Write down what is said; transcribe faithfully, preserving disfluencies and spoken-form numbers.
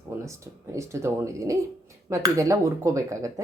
ಸ್ಪೂನಷ್ಟು ಇಷ್ಟು ತೊಗೊಂಡಿದ್ದೀನಿ. ಮತ್ತು ಇದೆಲ್ಲ ಹುರ್ಕೋಬೇಕಾಗತ್ತೆ.